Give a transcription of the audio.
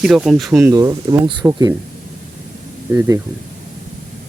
কীরকম সুন্দর এবং শৌখিন, এই যে দেখুন।